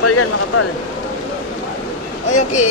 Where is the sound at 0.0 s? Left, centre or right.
Left.